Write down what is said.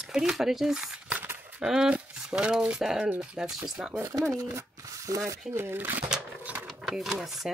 Pretty, but it just, it's one of those that's just not worth the money, in my opinion. Gave me a